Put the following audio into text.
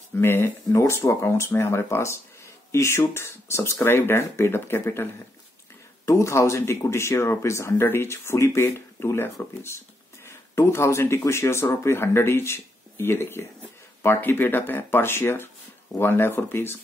में notes to accounts में हमारे पास issued, subscribed and paid up capital है। 2000 equity share rupees 100 each, fully paid 2 lakh rupees. 2000 equity share rupees 100 each, ये देखिए partly paid up है, पर share 1 lakh rupees.